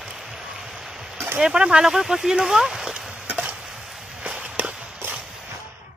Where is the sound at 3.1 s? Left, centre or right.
Centre.